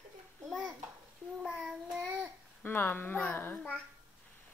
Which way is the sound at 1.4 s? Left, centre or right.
Centre.